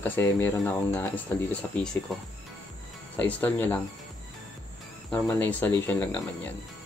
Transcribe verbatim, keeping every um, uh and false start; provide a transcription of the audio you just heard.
Kasi meron akong na-install dito sa P C ko. So, install nyo lang. Normal na installation lang naman yan.